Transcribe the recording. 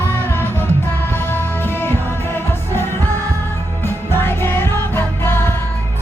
바라본다. 기억을 거슬러 너에게로 간다.